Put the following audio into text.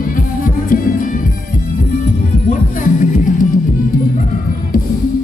หัวแตก